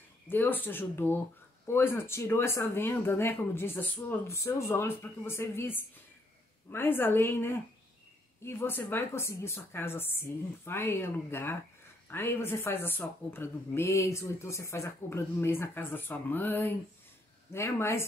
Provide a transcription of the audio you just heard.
Deus te ajudou, pois tirou essa venda, né? Como diz, dos seus olhos, para que você visse mais além, né? E você vai conseguir sua casa sim, vai alugar. Aí você faz a sua compra do mês, ou então você faz a compra do mês na casa da sua mãe, né? Mas